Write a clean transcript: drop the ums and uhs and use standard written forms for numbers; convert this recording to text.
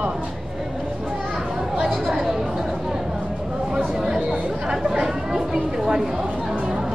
あんた一匹で終わりよ。